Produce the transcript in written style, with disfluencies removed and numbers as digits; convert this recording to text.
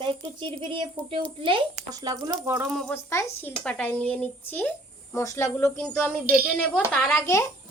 একটু চিরবিড়িয়ে ফুটে উঠলেই মশলাগুলো গরম অবস্থায় শিলপাটায় নিয়ে নিচ্ছি। মশলাগুলো কিন্তু আমি বেটে নেব, তার আগে।